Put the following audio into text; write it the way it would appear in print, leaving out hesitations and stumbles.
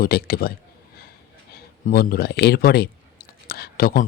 দেখতে পায়। বন্ধুরা, এরপরে তখন।